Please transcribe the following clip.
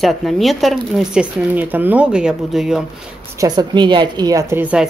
на метр. Ну, естественно, мне это много, я буду ее сейчас отмерять и отрезать.